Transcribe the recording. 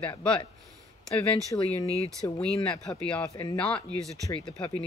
That, but eventually you need to wean that puppy off and not use a treat. The puppy